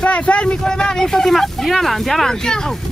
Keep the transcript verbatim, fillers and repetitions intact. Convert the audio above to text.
Fermi con le mani, infatti, ma vieni avanti, avanti. Oh.